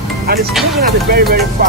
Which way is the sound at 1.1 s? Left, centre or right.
Right.